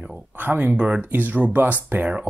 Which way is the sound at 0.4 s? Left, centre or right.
Right.